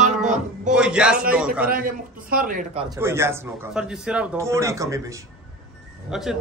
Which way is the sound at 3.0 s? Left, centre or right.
Centre.